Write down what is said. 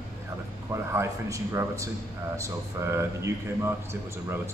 It had quite a high finishing gravity, so for the UK market it was a relatively